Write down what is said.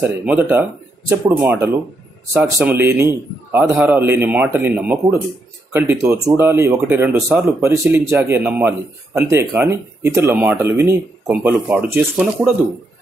సరే, మొదట చెప్పుడు మాటలు, సాక్ష్యం లేని, ఆధారాలు లేని మాటల్ని నమ్మకూడదు. కంటితో చూడాలి, 1-2 సార్లు పరిశీలించాకే నమ్మాలి. అంతేకాని ఇతరుల మాటలు విని కొంపలు పాడు చేసుకొనకూడదు.